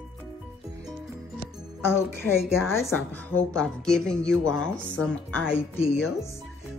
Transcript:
Okay, guys, I hope I've given you all some ideas.